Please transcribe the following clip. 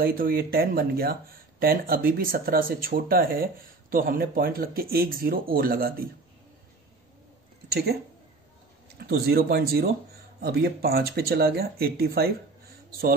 तो ये 10 बन गया, 10 अभी भी 17 से छोटा है तो हमने पॉइंट लग के एक जीरो और लगा दी, ठीक है। तो 0.0, अब ये 5 पे चला गया, 85 सॉल्व।